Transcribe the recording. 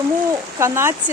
Чому канадці